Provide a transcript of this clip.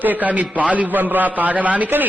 కానీ పాలివ్వన్రా తాగడానికని.